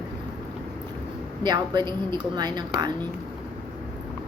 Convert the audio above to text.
Hindi ako pwedeng hindi kumain ng kanin.